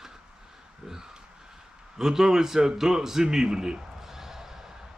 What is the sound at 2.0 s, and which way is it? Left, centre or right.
A man's voice, centre.